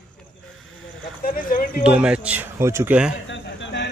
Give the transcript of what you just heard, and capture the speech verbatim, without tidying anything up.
दो मैच हो चुके हैं।